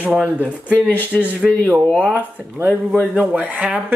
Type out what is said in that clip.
Just wanted to finish this video off and let everybody know what happened.